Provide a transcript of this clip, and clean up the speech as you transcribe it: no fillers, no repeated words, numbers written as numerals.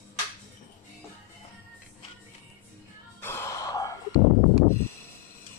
(no speech)